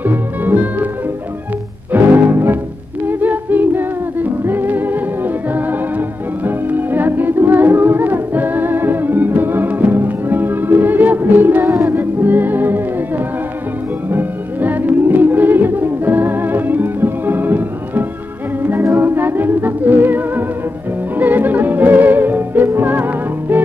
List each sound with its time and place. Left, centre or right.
0.0 s music: right
1.9 s music: right
3.1 s a capella: right
11.9 s music: right
14.1 s music: right